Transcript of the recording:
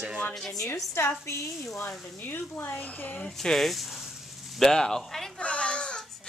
You wanted a new stuffy, you wanted a new blanket. Okay. Now. I didn't put all my.